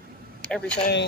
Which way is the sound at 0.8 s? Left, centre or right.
Left.